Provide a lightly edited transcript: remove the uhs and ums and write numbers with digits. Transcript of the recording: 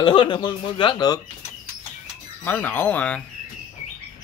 Lứa nữa mới gớt được. Mới nổ mà.